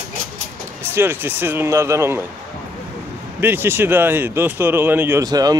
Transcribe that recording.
İstiyoruz ki siz bunlardan olmayın. Bir kişi dahi dosdoğru olanı görse,